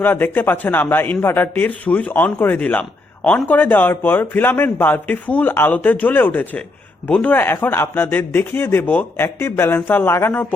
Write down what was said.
দেখতে পাচ্ছেন আমরা ইনভার্টারটির সুইচ অন করে দিলাম। অন করে দেওয়ার পর ফিলামেন্ট বাল্বটি ফুল আলোতে জ্বলে উঠেছে। বন্ধুরা, এখন আপনাদের দেখিয়ে দেব অ্যাক্টিভ ব্যালেন্সার লাগানোর পর।